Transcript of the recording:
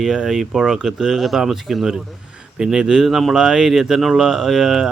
ഈ പുഴക്കത്ത് താമസിക്കുന്നവർ. പിന്നെ ഇത് നമ്മളാ ഏരിയയിൽ തന്നെയുള്ള.